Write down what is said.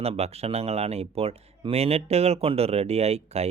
ഭക്ഷണങ്ങളാണ് ഇപ്പോൾ മിനിറ്റുകൾ കൊണ്ട് റെഡിയായി.